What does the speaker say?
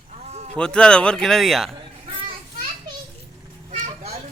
పోతుంది అది, ఎవరికి వినది ఇక.